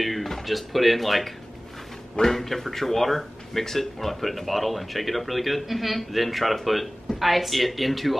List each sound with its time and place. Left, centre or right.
0.0 s a man's voice: centre